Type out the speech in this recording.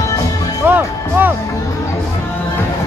Oh, oh.